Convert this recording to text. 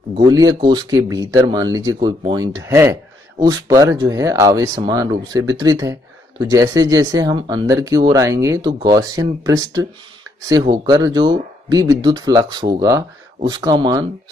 गोलीय कोश के भीतर मान लीजिए कोई पॉइंट है, उस पर जो है आवेश समान रूप से वितरित है। तो जैसे जैसे हम अंदर की ओर आएंगे तो गॉसियन पृष्ठ से होकर जो भी विद्युत फ्लक्स होगा उसका मान